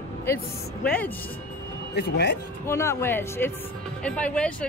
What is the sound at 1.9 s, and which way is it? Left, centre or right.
Speech, left.